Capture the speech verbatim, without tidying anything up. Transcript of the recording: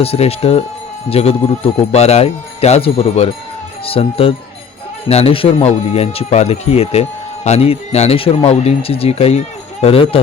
श्रेष्ठ जगद्गुरू तुकोबाराय, त्याचबरोबर संत ज्ञानेश्वर माऊली यांची पालखी येते आणि ज्ञानेश्वर माऊलींची जी काही रथ.